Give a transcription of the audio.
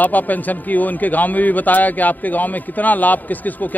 बुढ़ापा पेंशन की हो, इनके गांव में भी बताया कि आपके गांव में कितना लाभ किस किस को क्या।